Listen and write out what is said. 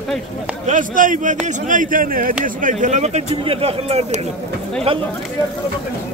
يا طيب هذه اش بغيت أنا، هذه اش بغيت؟ يلاه باقي تجيب لي داخل الله يرضي عليك. خلص.